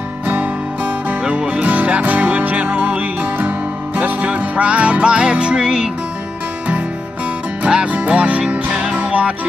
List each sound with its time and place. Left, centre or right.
1.2 s music: right
7.6 s music: right